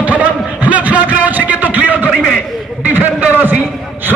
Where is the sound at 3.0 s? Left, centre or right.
Right.